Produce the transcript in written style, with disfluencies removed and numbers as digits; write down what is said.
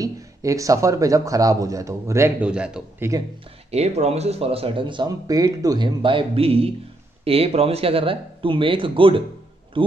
एक सफ़र पे जब ख़राब हो जाए तो, रेक्ड हो जाए तो, ठीक है। A promises for a certain sum paid to him by B. A promise क्या कर रहा है? To make good.